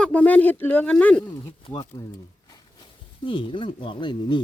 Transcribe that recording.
บ่แม่นเห็ดเหลืองอันนั้น เห็ดปวกเลยนี่ นี่กำลังออกเลยนี่ นี่